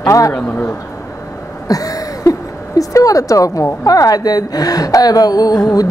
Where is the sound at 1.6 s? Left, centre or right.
Left.